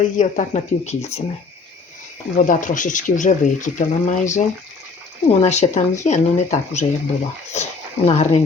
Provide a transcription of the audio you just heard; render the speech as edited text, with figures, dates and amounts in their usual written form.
Її отак напівкільцями. Вода трошечки вже википіла майже. Ну, вона ще там є, але не так уже, як було. Вона гарненько.